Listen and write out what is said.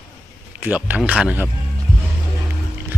เกือบทั้งคันนะครับ